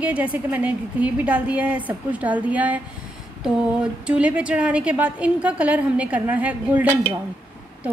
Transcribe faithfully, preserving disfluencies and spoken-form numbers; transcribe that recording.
जैसे कि मैंने घी भी डाल दिया है, सब कुछ डाल दिया है। तो चूल्हे पे चढ़ाने के बाद इनका कलर हमने करना है गोल्डन ब्राउन। तो।